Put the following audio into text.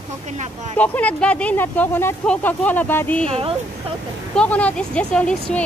Coconut body. Coconut body, not coconut, Coca-Cola body. Oh, coconut. Coconut is just only sweet.